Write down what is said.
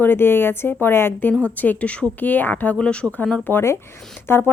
করে দিয়ে গেছে। পরে একদিন হচ্ছে একটু শুকিয়ে আঠাগুলো শুকানোর পরে তারপর।